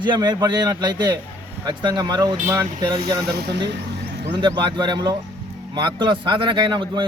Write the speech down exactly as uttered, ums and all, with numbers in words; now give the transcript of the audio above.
Museum ఏర్పాటు చేయనట్లయితే ఖచ్చితంగా మరో ఉద్యమానికి తెరదీయడం జరుగుతుంది. తుడుందెబ్బ ఆధ్వర్యంలో మా హక్కుల సాధనకైనా ఉద్యమం.